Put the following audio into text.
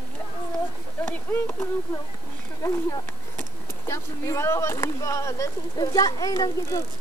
Ja, ey, dann geht so.